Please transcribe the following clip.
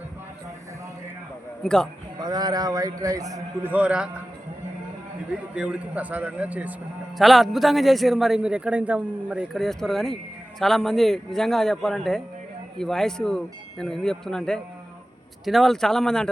ఇంకా bagara, white rice, పులిహోర ఇవి దేవుడికి ప్రసాదంగా చేసి పెట్టాం. చాలా అద్భుతంగా చేసారు. మరి మీరు ఎక్కడ ఇంత మరి ఎక్కడ చేస్తారు కానీ చాలామంది నిజంగా చెప్పాలంటే ఈ వాయిస్ నేను ఎందుకు చెప్తున్నా అంటే తినేవాళ్ళు చాలామంది అంటారు.